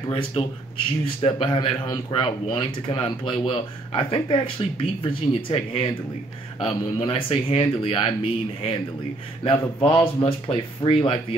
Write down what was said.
Bristol, juiced up behind that home crowd, wanting to come out and play well. I think they actually beat Virginia Tech handily. When I say handily, I mean handily. Now, the Vols must play free like the